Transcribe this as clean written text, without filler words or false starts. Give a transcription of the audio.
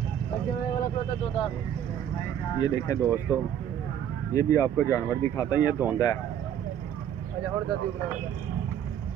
ये देखें दोस्तों, ये भी आपको जानवर दिखाता है, ये दोंदा है।